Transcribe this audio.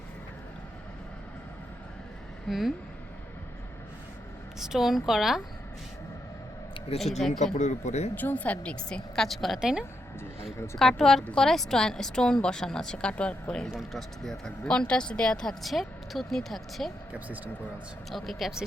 Stone করা। এটা হচ্ছে জুম কাপড়ের উপরে, জুম ফ্যাব্রিক্সে কাজ করা, তাই না? জি, আর এখানে হচ্ছে কাটওয়ার্ক করা, স্টোন বসানো আছে কাটওয়ার্ক করে, কন্ট্রাস্ট দেয়া থাকবে, কন্ট্রাস্ট দেয়া থাকছে, থুতনি থাকছে, ক্যাপ সিস্টেম করা আছে। ওকে, ক্যাপ।